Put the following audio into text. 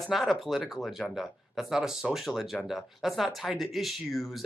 That's not a political agenda. That's not a social agenda. That's not tied to issues.